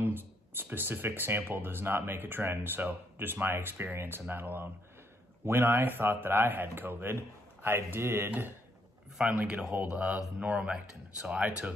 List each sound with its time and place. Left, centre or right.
0.0 s speech: right
9.3 s speech: right
9.8 s speech: centre